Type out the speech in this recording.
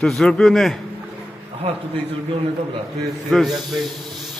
To zrobione Aha, tutaj zrobione, dobra, tu jest To jest jakby.